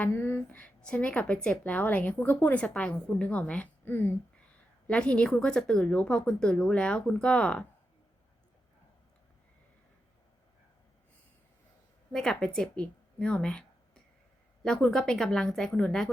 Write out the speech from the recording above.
นไม่กลับไปเจ็บแล้วอะไรเงี้ยคุณก็พูดในสไตล์ของคุณนึกออกไหม แล้วทีนี้คุณก็จะตื่นรู้พอคุณตื่นรู้แล้ว คุณก็ ไม่กลับไปเจ็บอีกนึกออกไหม แล้วคุณก็เป็นกำลังใจคนอื่นได้